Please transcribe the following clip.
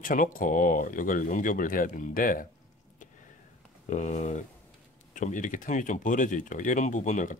붙여놓고 이걸 용접을 해야 되는데 좀 이렇게 틈이 좀 벌어져 있죠. 이런 부분을.